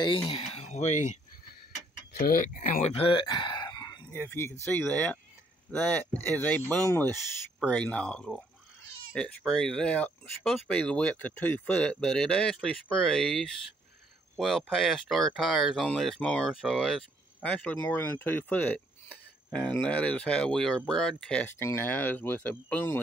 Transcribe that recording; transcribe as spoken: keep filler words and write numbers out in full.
We took and we put, if you can see that, that is a boomless spray nozzle. It sprays out. It's supposed to be the width of two foot, but it actually sprays well past our tires on this mower, so it's actually more than two foot. And that is how we are broadcasting now, is with a boomless.